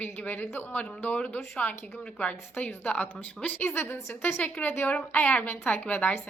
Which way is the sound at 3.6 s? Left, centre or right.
Left.